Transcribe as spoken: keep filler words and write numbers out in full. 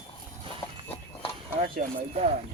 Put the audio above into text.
Arashira maidani.